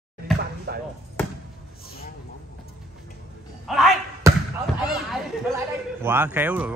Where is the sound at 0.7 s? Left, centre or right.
Right.